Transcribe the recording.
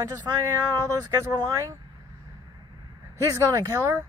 Just finding out all those kids were lying? He's gonna kill her?